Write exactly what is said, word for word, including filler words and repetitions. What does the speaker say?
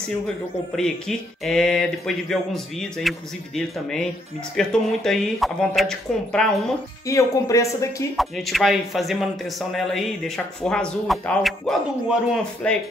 Siruca que eu comprei aqui, é, depois de ver alguns vídeos aí, inclusive dele também, me despertou muito aí a vontade de comprar uma. E eu comprei essa daqui. A gente vai fazer manutenção nela aí, deixar com forro azul e tal, igual a do Aruan Flex.